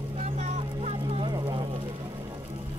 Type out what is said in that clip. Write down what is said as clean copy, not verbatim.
Mama, Papa.